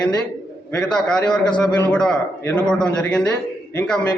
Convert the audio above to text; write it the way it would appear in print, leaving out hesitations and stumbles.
మిగతా కార్యవర్గ సభ్యులను కూడా ఎన్నుకోవడం జరిగింది. ఇంకా.